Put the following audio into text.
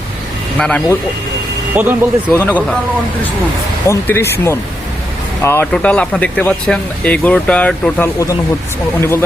না না, আমি ওজন বলতেছি, ওজনের কথা। 29 মণ। 29 মণ টোটাল। আপনারা দেখতে পাচ্ছেন এই গরুটার টোটাল ওজন হচ্ছে, উনি বলতে।